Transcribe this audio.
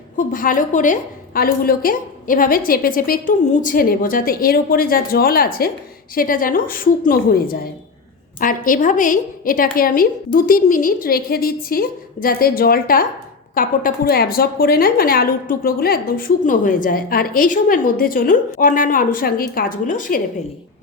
খুব ভালো করে আলুগুলোকে এভাবে চেপে চেপে একটু মুছে নেব, যাতে এর ওপরে যা জল আছে সেটা যেন শুকনো হয়ে যায়। আর এভাবেই এটাকে আমি 2-3 মিনিট রেখে দিচ্ছি, যাতে জলটা কাপড়টা পুরো অ্যাবজর্ব করে নেয়, মানে আলুর টুকরোগুলো একদম শুকনো হয়ে যায়। আর এই সময়ের মধ্যে চলুন অন্যান্য আনুষঙ্গিক কাজগুলো সেরে ফেলি।